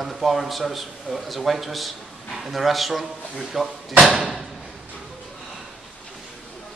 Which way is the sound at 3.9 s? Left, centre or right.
Centre.